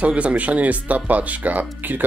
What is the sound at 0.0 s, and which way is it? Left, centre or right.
Speech, right.